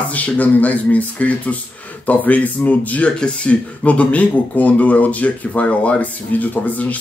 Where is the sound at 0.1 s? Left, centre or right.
Left.